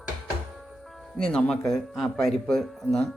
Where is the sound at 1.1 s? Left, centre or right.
Centre.